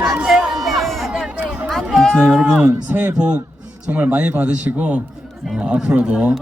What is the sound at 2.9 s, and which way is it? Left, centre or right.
Speech, right.